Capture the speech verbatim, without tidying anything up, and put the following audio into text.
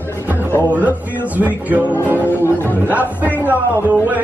Over the fields we go, laughing all the way.